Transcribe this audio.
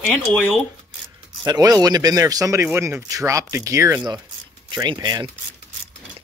And oil. That oil wouldn't have been there if somebody wouldn't have dropped a gear in the drain pan.